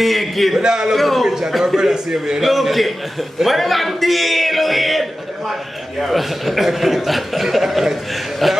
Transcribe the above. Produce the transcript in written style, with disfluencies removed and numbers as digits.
Naked. But I love the picture, our brother say we. Look it. What am I dealing with? Yeah.